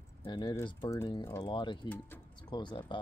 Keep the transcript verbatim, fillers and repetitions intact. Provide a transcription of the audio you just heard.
And it is burning a lot of heat. Let's close that back.